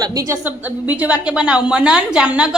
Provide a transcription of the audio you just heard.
બીજો શબ્દ, બીજું વાક્ય બનાવો. મનન જામનગર.